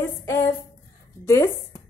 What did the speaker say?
Is if this